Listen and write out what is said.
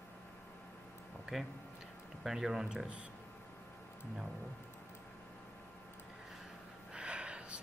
Okay, depend your own choice. Now.